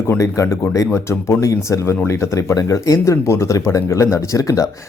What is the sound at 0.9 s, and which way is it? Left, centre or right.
Speech, left.